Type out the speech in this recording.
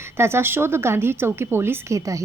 त्याचा शोध गांधी चौकी पोलीस घेत आहेत.